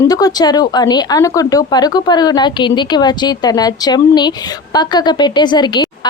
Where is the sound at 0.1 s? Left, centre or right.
Centre.